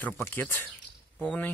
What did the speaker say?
Електропакет повний.